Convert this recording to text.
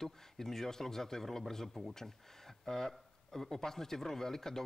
Između ostalog, zato je vrlo brzo povučen. Opasnost je vrlo velika.